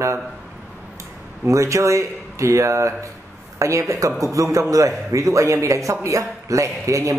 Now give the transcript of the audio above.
Người chơi ấy, thì anh em sẽ cầm cục rung trong người. Ví dụ anh em đi đánh sóc đĩa lẻ thì anh em.